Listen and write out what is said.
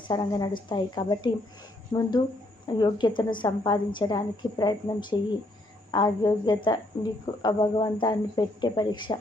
నడుస్తాయి. కాబట్టి ముందు యోగ్యతను సంపాదించడానికి ప్రయత్నం చెయ్యి. ఆ యోగ్యత నీకు ఆ భగవంతాన్ని పెట్టే పరీక్ష.